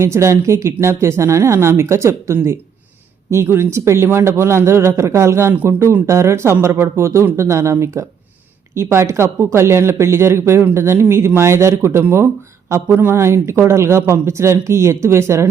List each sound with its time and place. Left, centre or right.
0.0 s speech: right